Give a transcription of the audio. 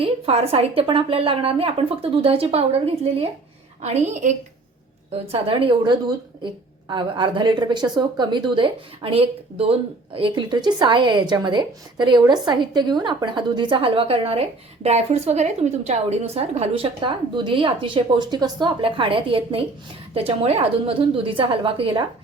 फार साहित्य पण आपल्याला लागणार नाही. आपण फक्त दुधाची पावडर घेतलेली आहे आणि एक साधारण एवढं दूध, एक अर्धा लिटरपेक्षा कमी दूध आहे आणि 1 लिटरची साय आहे याच्यामध्ये. तर एवढंच साहित्य घेऊन आपण हा दुधीचा हलवा करणार आहे. ड्रायफ्रुट्स वगैरे तुम्ही तुमच्या आवडीनुसार घालू शकता. दुधीही अतिशय पौष्टिक असतो, आपल्या खाण्यात येत नाही, त्याच्यामुळे अधूनमधून दुधीचा हलवा केला.